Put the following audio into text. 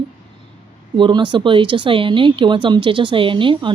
वरून असं पळीच्या साहाय्याने किंवा चमच्याच्या साहाय्याने.